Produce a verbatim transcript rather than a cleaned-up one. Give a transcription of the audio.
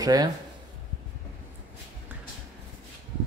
Хорошие.